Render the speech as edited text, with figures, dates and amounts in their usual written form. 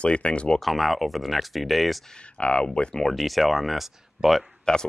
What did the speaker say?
Things will come out over the next few days with more detail on this, but that's what